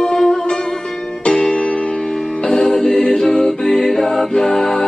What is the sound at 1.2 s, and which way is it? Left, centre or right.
Music, left.